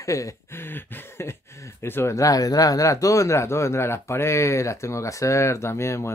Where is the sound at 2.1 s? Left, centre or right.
Left.